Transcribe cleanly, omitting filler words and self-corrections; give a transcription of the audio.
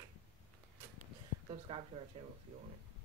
Subscribe to our channel if you want it.